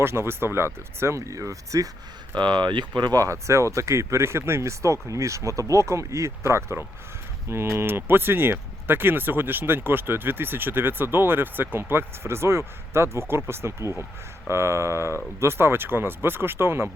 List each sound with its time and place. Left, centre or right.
0.0 s speech: right
2.3 s speech: right
3.2 s speech: right